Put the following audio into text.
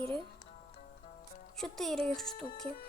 Чотири штуки.